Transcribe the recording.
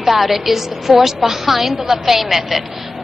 About it is the force behind the LeFay method.